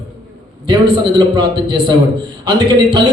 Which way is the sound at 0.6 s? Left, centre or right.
Centre.